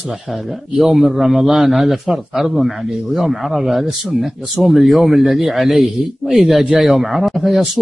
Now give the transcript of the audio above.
هذا. يوم رمضان هذا فرض عليه، ويوم عرفة هذا سنة، يصوم اليوم الذي عليه، وإذا جاء يوم عرفة يصوم.